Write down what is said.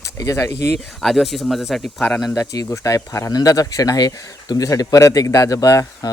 याच्यासाठी ही आदिवासी समाजासाठी फार आनंदाची गोष्ट आहे, फार आनंदाचा क्षण आहे. तुमच्यासाठी परत एकदा जबा.